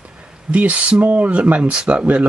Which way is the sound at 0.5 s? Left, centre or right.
Right.